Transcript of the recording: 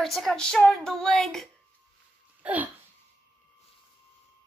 I got shot in the leg. Ugh.